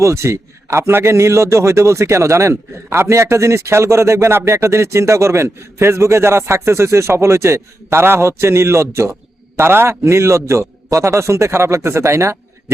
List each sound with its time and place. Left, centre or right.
0.0 s a man's voice: right